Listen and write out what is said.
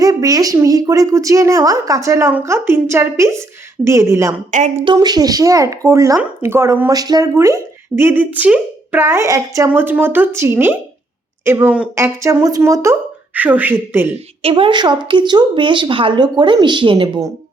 বেশ মিহি করে কুচিয়ে নেওয়া কাঁচা লঙ্কা 3-4 পিস দিয়ে দিলাম। একদম শেষে অ্যাড করলাম গরম মশলার গুঁড়ি। দিয়ে দিচ্ছি প্রায় 1 চামচ মতো চিনি এবং 1 চামচ মতো সর্ষের তেল। এবার সব কিছু বেশ ভালো করে মিশিয়ে নেব।